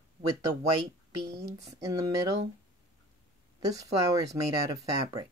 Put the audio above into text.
with the white beads in the middle. This flower is made out of fabric.